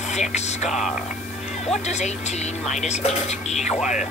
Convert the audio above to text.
Thick skull. What does 18 minus 8 equal?